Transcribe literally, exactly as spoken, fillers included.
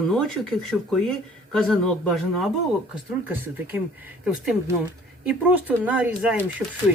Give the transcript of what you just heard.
Казаночок, якщо в кого є казанок бажано, або каструлька з таким товстим дном. І просто нарізаємо, щоб швидше.